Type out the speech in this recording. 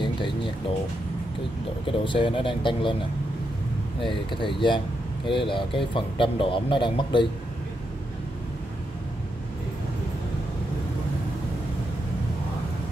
Hiển thị nhiệt độ, cái độ C nó đang tăng lên nè. Này cái thời gian, cái đây là cái phần trăm độ ẩm nó đang mất đi.